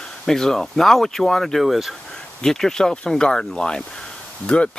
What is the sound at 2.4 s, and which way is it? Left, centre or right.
Speech, centre.